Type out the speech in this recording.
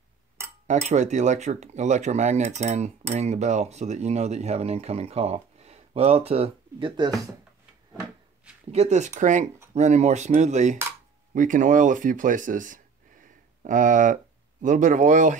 actuate the electromagnets and ring the bell so that you know that you have an incoming call. Well, to get this crank running more smoothly, we can oil a few places. A little bit of oil.